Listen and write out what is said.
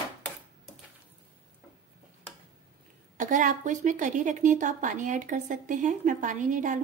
अगर आपको इसमें करी रखनी है तो आप पानी ऐड कर सकते हैं, मैं पानी नहीं डालूंगी।